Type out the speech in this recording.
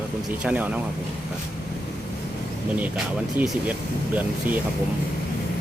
คุณสี Channel นะครับผมครับ มื้อนี้ก็วันที่ 11 เดือน 4ครับผม